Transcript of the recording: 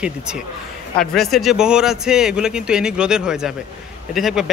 দিচ্ছি। আর ড্রেসের যে বহর আছে এগুলো কিন্তু এনি গ্রোদের হয়ে যাবে। এটি থাকবে।